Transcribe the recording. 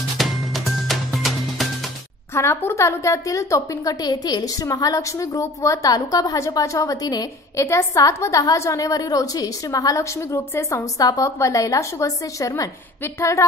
खानापूर तालुक्यातील तोपिनकट्टी येथील श्री महालक्ष्मी ग्रुप व तालुका भाजपाच्या वतीने येत्या 7 व 10 जानेवारी रोजी श्री महालक्ष्मी ग्रुपचे संस्थापक व लैला शुगर्सचे चेअरमन विठ्ठलराव.